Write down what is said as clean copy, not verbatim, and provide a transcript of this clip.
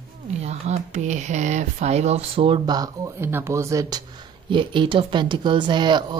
यहाँ पे है 5 of sword in opposite, ये 8 ऑफ पेंटिकल्स है।